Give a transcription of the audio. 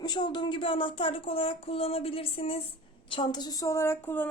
Olduğum gibi anahtarlık olarak kullanabilirsiniz. Çanta süsü olarak kullanabilirsiniz.